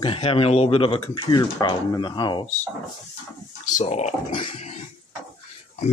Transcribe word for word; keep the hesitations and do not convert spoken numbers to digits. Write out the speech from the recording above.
Having a little bit of a computer problem in the house. So I'm